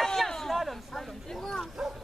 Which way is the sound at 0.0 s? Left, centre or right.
Centre.